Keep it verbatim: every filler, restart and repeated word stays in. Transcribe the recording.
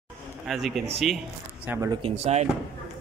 As you can see, let's have a look inside.